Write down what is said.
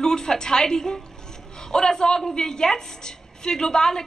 Blut verteidigen? Oder sorgen wir jetzt für globale